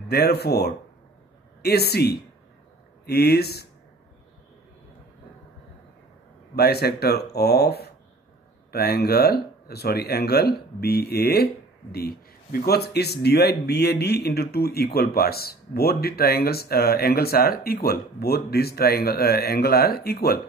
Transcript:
Therefore, AC is bisector of angle BAD, because it's divide BAD into two equal parts. Both the triangles angles are equal. Both these triangle angle are equal.